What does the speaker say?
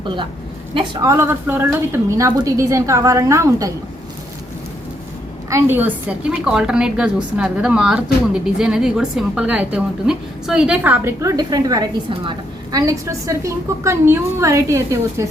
గా. Next all over ఫ్లోరల్లో with మీనాబుటీ design కావాలన్నా ఉంటాయి. అండ్ ఇది వచ్చేసరికి మీకు ఆల్టర్నేట్గా చూస్తున్నారు కదా, మారుతూ ఉంది డిజైన్ అది. ఇది కూడా సింపుల్గా అయితే ఉంటుంది. సో ఇదే ఫ్యాబ్రిక్లో డిఫరెంట్ వెరైటీస్ అనమాట. అండ్ నెక్స్ట్ వచ్చేసరికి ఇంకొక న్యూ వెరైటీ అయితే వచ్చేసి.